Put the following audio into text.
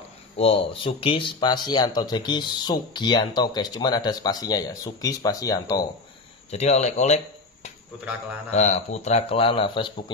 Wow, Sugi Spasianto. Jadi Sugianto guys, cuman ada spasinya ya. Sugi Spasianto. Jadi oleh-oleh Putra Kelana. Nah, Putra Kelana Facebook.